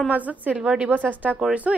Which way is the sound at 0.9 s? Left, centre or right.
Right.